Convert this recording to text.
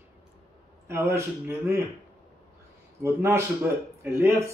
А ваши блины, вот наши бы лев.